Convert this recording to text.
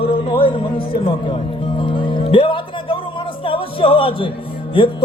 ગૌરવ ન હોય ને મનુષ્ય ન કહેવાય. બે વાતના ગૌરવ માણસને અવશ્ય હોવા જોઈએ. એક તો